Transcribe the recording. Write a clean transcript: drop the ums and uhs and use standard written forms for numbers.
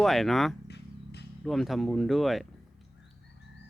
วยเนาะ ร่วมทำบุญด้วย